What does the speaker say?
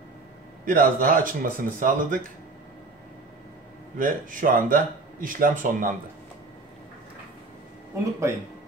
Biraz daha açılmasını sağladık ve şu anda işlem sonlandı. Unutmayın.